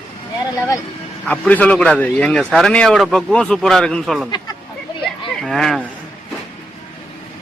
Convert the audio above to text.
வேற லெவல். அப்படி சொல்லக்கூடாது, எங்க சரண்யாவோட பக்குவம் சூப்பரா இருக்குன்னு சொல்லணும். அப்படியா? ஆ.